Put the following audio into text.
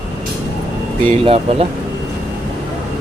Pila pala.